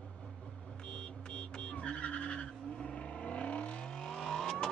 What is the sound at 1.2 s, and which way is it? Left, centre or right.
Music, left.